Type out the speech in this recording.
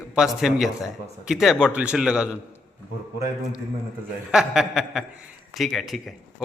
5 थेंब घेताय. पाच सहा. किती आहे बॉटल शिल्लक अजून? भरपूर आहे, 2-3 महिने तर जाईल. ठीक आहे, ठीक आहे.